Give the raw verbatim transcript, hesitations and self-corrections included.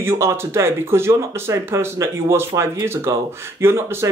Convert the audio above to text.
You are today, because you're not the same person that you was five years ago. You're not the same.